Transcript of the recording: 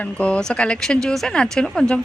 అనుకో, so collection చూసి నచ్చిన కొంచెం.